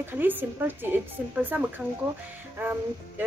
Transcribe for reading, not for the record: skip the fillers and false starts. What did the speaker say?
Kali simple-sa mikkangko.